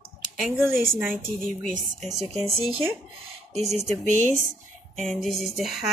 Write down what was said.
Angle is 90 degrees. As you can see here, this is the base and this is the height.